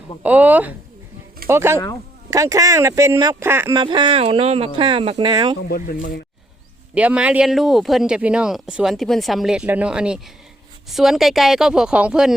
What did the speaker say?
โอ้ โอ้ข้างข้างๆนะเป็นมะพร้าวเนาะมะพร้าวมะนาว ข้างบนเป็นมัง เดี๋ยวมาเรียนรู้เพิ่นจะพี่น้องสวนที่เพิ่นสำเร็จแล้วเนาะอันนี้ สวนไกลๆก็พวกของเพิ่น